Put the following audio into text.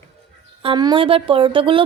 আম্মু এবার পরোটাগুলো।